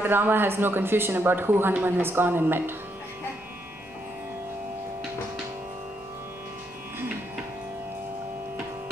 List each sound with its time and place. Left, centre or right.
0.0 s speech: right